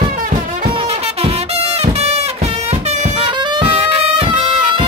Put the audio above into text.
(no speech)